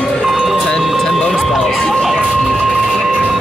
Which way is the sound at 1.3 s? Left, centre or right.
Centre.